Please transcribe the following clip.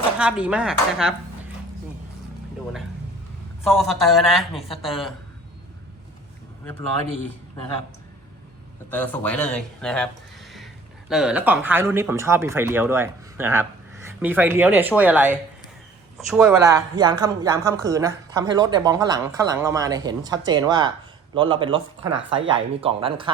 สภาพดีมากนะครับ นี่ ดูนะ โซ่สเตอร์นะนี่สเตอร์ เรียบร้อยดีนะครับ สเตอร์สวยเลยนะครับ เออแล้วกล่องท้ายรุ่นนี้ผมชอบมีไฟเลี้ยวด้วยนะครับ มีไฟเลี้ยวเนี่ยช่วยอะไร ช่วยเวลายามค่ำคืนนะทำให้รถเนี่ยมองข้างหลังข้างหลังเรามาเนี่ยเห็นชัดเจนว่ารถเราเป็นรถขนาดไซส์ใหญ่มีกล่องด้านข้าง